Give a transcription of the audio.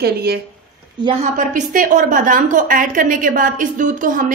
के लिए। यहाँ पर पिस्ते और बादाम को ऐड करने के बाद इस दूध को हमने